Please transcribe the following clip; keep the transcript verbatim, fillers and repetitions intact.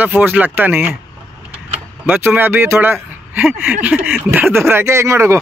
Force लगता नहीं है, बस तुम्हें अभी थोड़ा दर्द हो रहा है क्या? एक मिनट रुको।